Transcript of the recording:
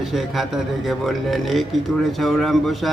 সে খাতা দেখে বললেন, এ কি করেছ রামপ্রসাদ?